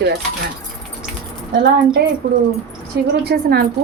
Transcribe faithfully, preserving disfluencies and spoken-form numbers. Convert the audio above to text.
వేస్తున్నాను. ఎలా అంటే ఇప్పుడు చిగురు వచ్చేసి నాకు.